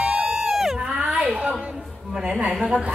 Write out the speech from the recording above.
ใช่ก็มาไหนๆมันก็